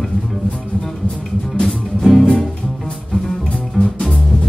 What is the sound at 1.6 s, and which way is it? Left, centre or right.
Music, centre.